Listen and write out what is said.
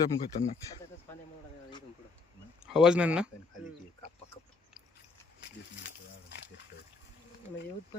एकदम खतरनाक. हवाच नाही ना. खाली ते कापा कप. म्हणजे उत्पन्न.